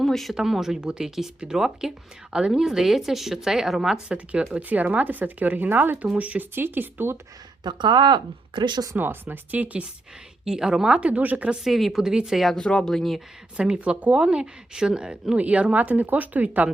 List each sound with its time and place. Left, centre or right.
0.0 s speech: centre
0.3 s speech: centre
4.1 s speech: right
6.0 s speech: right
6.5 s speech: right
9.0 s speech: right
10.4 s speech: centre
11.2 s speech: right
11.6 s a woman's voice: centre
12.5 s speech: centre
12.9 s a woman's voice: centre
13.6 s speech: right